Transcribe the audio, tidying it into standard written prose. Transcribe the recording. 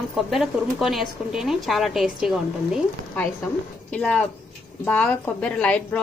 కొబ్బరి తురుముకొని వేసుకుంటేనే చాలా టేస్టీగా ఉంటుంది పాయసం. ఇలా బాగా కొబ్బరి లైట్ బ్రౌన్.